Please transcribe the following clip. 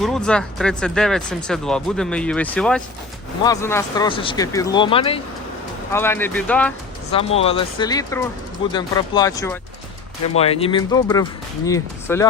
Кукурудза 39,72. Будемо її висівати. МАЗ у нас трошечки підломаний, але не біда. Замовили селітру, будемо проплачувати. Немає ні міндобрив, ні соля.